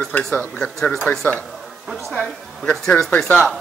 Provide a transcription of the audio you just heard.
This place up. We got to tear this place up. What'd you say? We got to tear this place up.